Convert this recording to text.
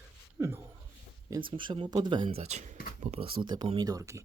No, więc muszę mu podwędzać po prostu te pomidorki.